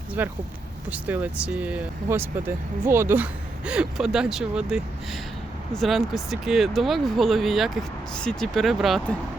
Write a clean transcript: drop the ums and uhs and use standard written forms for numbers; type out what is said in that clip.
Зверху пустили ці, господи, воду, подачу води. Зранку стільки думок в голові, як їх всі ті перебрати.